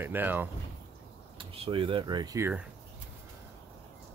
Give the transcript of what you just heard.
Right now, I'll show you that right here.